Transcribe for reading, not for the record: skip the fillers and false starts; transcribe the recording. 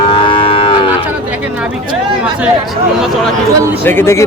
বাচ্চারা দেখেন নাভি কিরকম আছে, লম্বা চড়া কিরকম। দেখি দেখি।